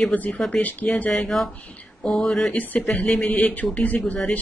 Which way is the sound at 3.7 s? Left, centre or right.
Left.